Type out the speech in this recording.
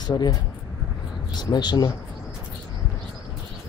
Історія Смишина.